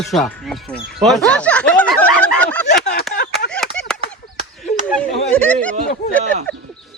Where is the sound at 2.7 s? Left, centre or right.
Left.